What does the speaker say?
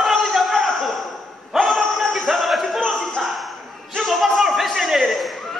Vanoda kuita marathon, vanoda kunakidzana vachiprofita, zvigopa salvation here?